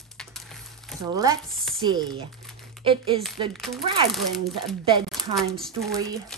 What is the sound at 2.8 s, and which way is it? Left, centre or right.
Speech, centre.